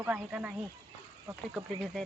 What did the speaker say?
आहे का नाही? बापरे, कपडे भिजायला.